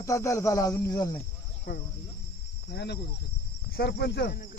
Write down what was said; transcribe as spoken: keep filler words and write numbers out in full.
तास झालं झालं अजून झालं नाही सरपंच.